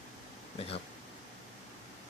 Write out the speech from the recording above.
นะครับ